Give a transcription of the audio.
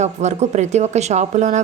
Shop వరకు ప్రతి ఒక్క షాపులోన.